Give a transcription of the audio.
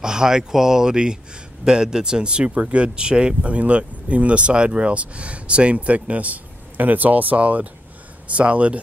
A high quality bed that's in super good shape. I mean, look, even the side rails, same thickness, and it's all solid, solid.